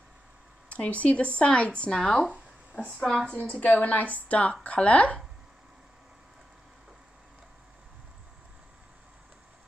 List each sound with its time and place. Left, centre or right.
0.7 s speech: left
2.0 s speech: centre
2.7 s a woman's voice: left